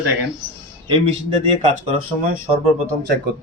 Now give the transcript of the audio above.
দেখেন, এই মেশিনটা দিয়ে কাজ করার সময় সর্বপ্রথম চেক করতে